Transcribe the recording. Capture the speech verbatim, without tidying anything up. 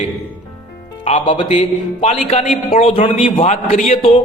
આ બાબતે પાલિકાની પળોજણની વાત કરીએ તો.